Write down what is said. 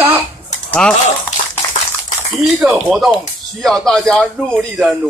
好。一个活动需要大家努力的努。